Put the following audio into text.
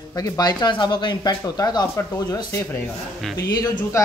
ताकि by chance आपका impact होता है तो आपका टो जो है सेफ रहेगा। तो ये जो जूता